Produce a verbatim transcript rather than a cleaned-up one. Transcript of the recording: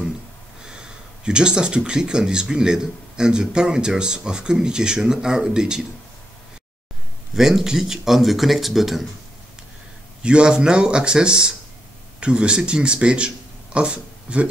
You just have to click on this green L E D and the parameters of communication are updated. Then click on the Connect button. You have now access to the settings page of the